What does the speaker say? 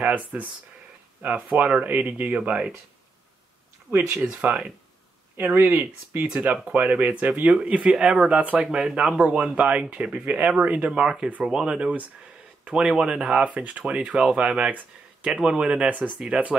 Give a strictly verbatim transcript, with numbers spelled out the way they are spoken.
Has this uh, four hundred eighty gigabyte, which is fine. It really speeds it up quite a bit. So if you if you ever, that's like my number one buying tip. If you're ever in the market for one of those twenty-one and a half inch twenty twelve iMacs, get one with an S S D. That's like